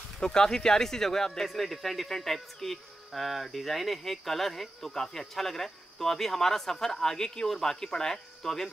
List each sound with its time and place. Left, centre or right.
0.2 s speech: centre